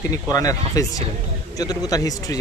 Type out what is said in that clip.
তিনি কোরআনের হাফেজ ছিলেন, যতটুকু তার হিস্ট্রি।